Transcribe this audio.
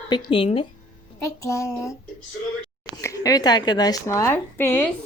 Bekleyin de. Bekle. Evet arkadaşlar, biz